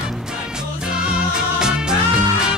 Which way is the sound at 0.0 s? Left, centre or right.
Centre.